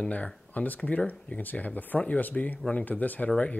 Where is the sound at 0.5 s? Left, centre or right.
Left.